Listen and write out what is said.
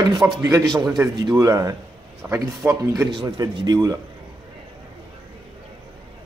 Une forte migraine que je suis en train de faire cette vidéo là. Hein. Ça fait une forte migraine que je suis en train de faire cette vidéo là.